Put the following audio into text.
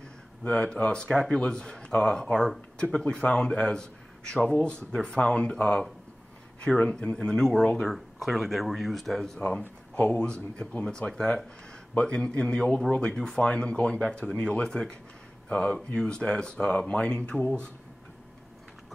That scapulas are typically found as shovels. They're found here in the New World. Clearly they were used as hoes and implements like that. But in the Old World, they do find them going back to the Neolithic, used as mining tools.